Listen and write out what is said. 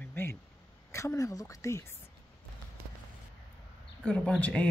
Man, come and have a look at this. Got a bunch of